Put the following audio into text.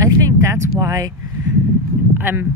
I think that's why I'm